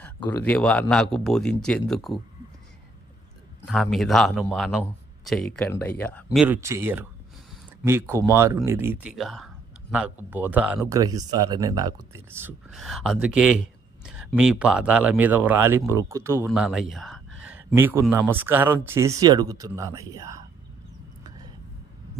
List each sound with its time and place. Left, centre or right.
0.0 s speech: centre
3.7 s speech: centre